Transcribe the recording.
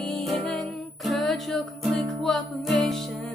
Encourage your complete cooperation.